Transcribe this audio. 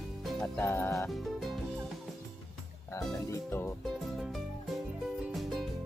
At nandito.